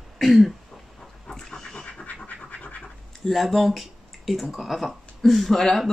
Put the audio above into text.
La banque est encore à 20. Voilà.